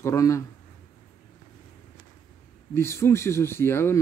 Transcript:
Corona. Disfungsi sosial.